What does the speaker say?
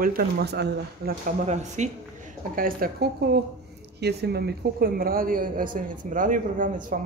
Vuelta nomás a la cámara así. Acá está Coco. Hier sind wir mit Coco im Radio, also jetzt im Radioprogramm. Jetzt fangen